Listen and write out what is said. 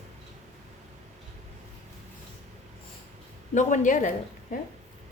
นกมันเยอะเหรอฮะ?